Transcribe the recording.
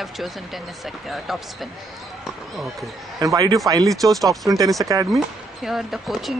I've chosen tennis at Topspin. Okay. And why did you finally chose Topspin Tennis Academy? Here the coaching